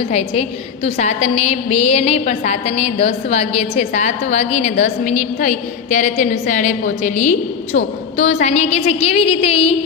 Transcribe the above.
થાય છે, તું 7:02 નહીં પણ 7:10 વાગ્યે છે, 7 વાગીને 10 મિનિટ થઈ ત્યારે તે નિશાળે પહોંચેલી છો. તો સાનિયા કહે છે, કેવી રીતે એ?